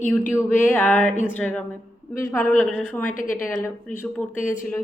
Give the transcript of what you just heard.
ইউটিউবে আর ইনস্টাগ্রামে। বেশ ভালো লাগলো, সময়টা কেটে গেল। রিশু পড়তে গেছিলো।